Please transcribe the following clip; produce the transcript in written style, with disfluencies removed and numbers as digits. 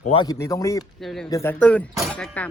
ผมว่าคลิปนี้ต้องรีบ เร็วๆ เดี๋ยวแสกตื่น แซกตาม